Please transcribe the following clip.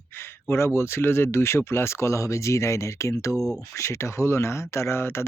ওরা বলছিল যে 200 প্লাস কলা হবে G9-এর, কিন্তু সেটা হলো না। তারা তাদের।